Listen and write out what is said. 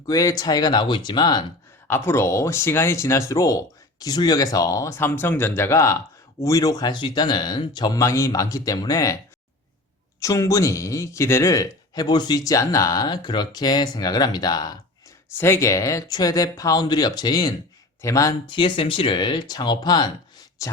꽤 차이가 나고 있지만 앞으로 시간이 지날수록 기술력에서 삼성전자가 우위로 갈 수 있다는 전망이 많기 때문에 충분히 기대를 해볼 수 있지 않나 그렇게 생각을 합니다. 세계 최대 파운드리 업체인 대만 TSMC를 창업한